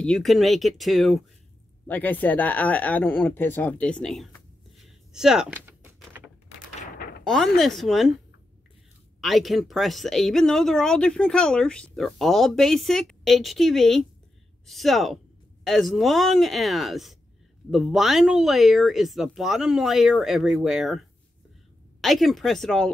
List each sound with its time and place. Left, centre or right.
0.0 s speech: centre
4.7 s a sound: centre
6.8 s door: left
7.2 s speech: centre
9.2 s speech: centre
22.0 s speech: centre